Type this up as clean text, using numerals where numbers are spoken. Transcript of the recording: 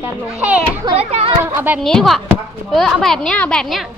จะลง เฮ้แล้วจ้า เออเอาแบบนี้ดีกว่า เออเอาแบบเนี้ยเอาแบบเนี้ย